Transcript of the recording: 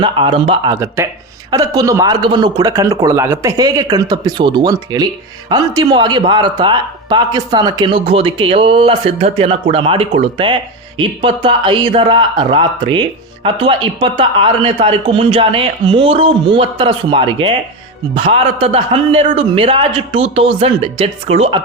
ಆರಂಭ ಆಗತ್ತೆ. ಅದಕ್ಕೊಂದು ಮಾರ್ಗವನ್ನು ಕೂಡ ಕಂಡುಕೊಳ್ಳಲಾಗುತ್ತೆ, ಹೇಗೆ ಕಣ್ತಪ್ಪಿಸೋದು ಅಂತ ಹೇಳಿ. ಅಂತಿಮವಾಗಿ ಭಾರತ ಪಾಕಿಸ್ತಾನಕ್ಕೆ ನುಗ್ಗೋದಕ್ಕೆ ಎಲ್ಲ ಸಿದ್ಧತೆಯನ್ನು ಕೂಡ ಮಾಡಿಕೊಳ್ಳುತ್ತೆ. 25ರ ರಾತ್ರಿ ಅಥವಾ 26ನೇ ತಾರೀಕು ಮುಂಜಾನೆ 3:30ರ ಸುಮಾರಿಗೆ ಭಾರತದ 12 ಮಿರಾಜ್ 2000 ಜೆಟ್ಸ್ಗಳು.